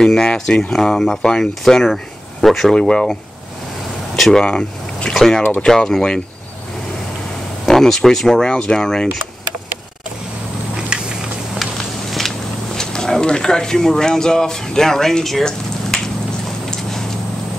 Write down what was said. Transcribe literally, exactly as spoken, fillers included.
Nasty. Um, I find thinner works really well to, um, to clean out all the cosmoline. Well, I'm gonna squeeze some more rounds down range. All right, we're gonna crack a few more rounds off down range here.